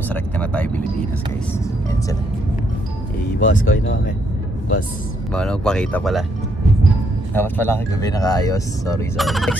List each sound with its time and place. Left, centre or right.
0.1 s vehicle: centre
3.3 s speech: left
5.3 s speech: centre
7.3 s speech: centre